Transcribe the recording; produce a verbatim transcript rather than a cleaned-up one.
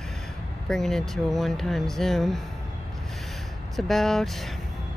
Bringing it to a one-time zoom. It's about